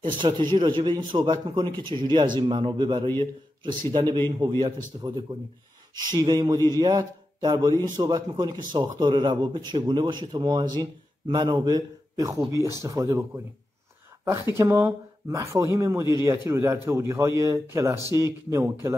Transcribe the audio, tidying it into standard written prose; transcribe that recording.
استراتژی راجع به این صحبت می‌کنه که چجوری از این منابع برای رسیدن به این هویت استفاده کنیم. شیوه مدیریت درباره این صحبت می‌کنه که ساختار روابط چگونه باشه تا ما از این منابع به خوبی استفاده بکنیم. وقتی که ما مفاهیم مدیریتی رو در تئوری های کلاسیک، نئو.